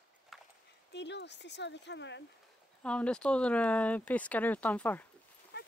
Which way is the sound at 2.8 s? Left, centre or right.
Centre.